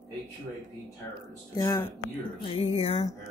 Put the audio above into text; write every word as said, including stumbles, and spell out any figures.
A Q A P terrorist who Yeah, spent years right here.